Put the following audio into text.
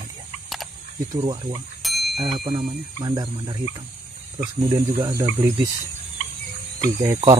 Itu ruak-ruak, apa namanya, mandar-mandar hitam. Terus kemudian juga ada belibis 3 ekor.